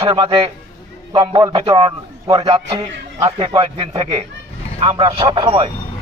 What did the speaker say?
মাঝে কম্বল বিতরণ করে যাচ্ছি আজকে কয়েকদিন থেকে। আমরা সব সময়।